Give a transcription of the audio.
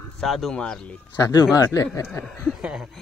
Sadhu Marli. Sadhu Marli.